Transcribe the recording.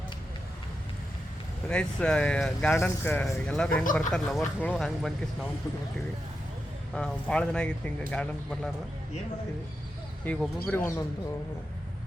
Guys, ಗಾರ್ಡನ್ಗೆ ಎಲ್ಲರೂ ಹೆಂಗೆ ಬರ್ತಾರೆ ಲವರ್ಸ್ಗಳು, ಹಂಗೆ ಬಂದ್ಕೇಸ್ ನಾವು ಕೂತ್ಬಿಟ್ಟಿವಿ. ಭಾಳ ದಿನ ಆಗಿತ್ತು ಹಿಂಗೆ ಗಾರ್ಡನ್ಗೆ ಬರ್ಲಾರ್ದ. ಈಗ ಒಬ್ಬೊಬ್ರಿಗೆ ಒಂದೊಂದು.